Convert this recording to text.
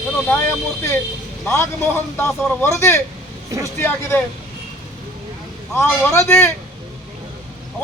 ಏನು ನ್ಯಾಯಮೂರ್ತಿ ನಾಗಮೋಹನ್ ದಾಸ್ ಅವರ ವರದಿ ಸೃಷ್ಟಿಯಾಗಿದೆ. ಆ ವರದಿ.